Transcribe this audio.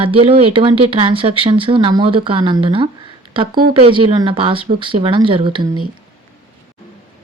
మధ్యలో ఎటువంటి ట్రాన్సాక్షన్స్ నమోదు కానందున తక్కువ పేజీలున్న పాస్బుక్స్ ఇవ్వడం జరుగుతుంది.